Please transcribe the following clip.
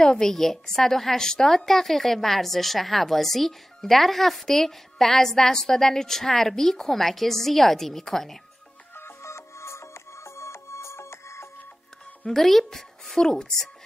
علاوه 180 دقیقه ورزش هوازی در هفته به از دست دادن چربی کمک زیادی می‌کنه. گریپ فروت.